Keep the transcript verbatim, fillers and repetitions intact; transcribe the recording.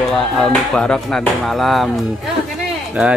Al Mubarak nanti malam. Nah,